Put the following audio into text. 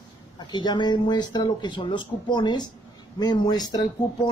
Aquí ya me muestra lo que son los cupones, me muestra el cupón.